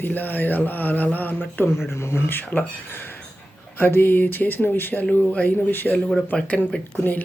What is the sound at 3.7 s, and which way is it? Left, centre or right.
Speech, left.